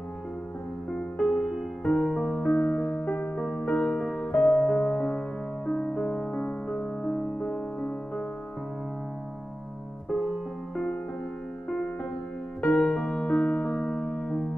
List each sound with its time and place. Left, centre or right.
1.2 s music: centre
2.5 s music: left
3.3 s music: centre
3.6 s music: left
4.2 s music: centre
5.7 s music: centre
10.1 s music: right
12.8 s music: centre
13.2 s music: centre
13.8 s music: centre